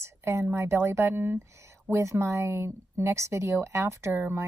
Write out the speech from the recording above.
And my belly button with my next video after my